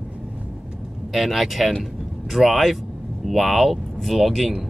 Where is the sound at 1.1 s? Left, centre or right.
Centre.